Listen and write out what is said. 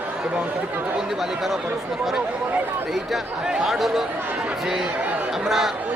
এবং কিছু প্রতিবন্ধী বালিকারাও পড়াশোনা করে। তো এইটা। আর থার্ড হলো যে আমরা